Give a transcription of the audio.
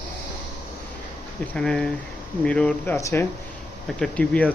এখানে মিরর আছে, একটা টিভি।